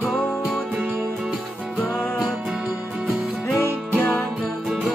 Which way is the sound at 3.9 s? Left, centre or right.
Left.